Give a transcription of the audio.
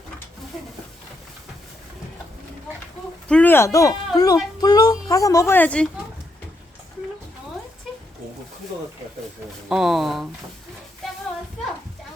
블루야, 너 블루, 블루 가서 먹어야지. 옳지. 오금 큰거 같다고 생각하네. 어. 짱아 왔어?